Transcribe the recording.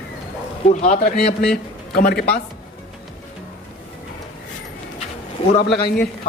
और हाथ रखें अपने कमर के पास और अब लगाएंगे।